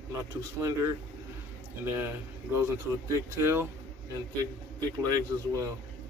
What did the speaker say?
Not too slender. And then it goes into a thick tail and thick legs as well.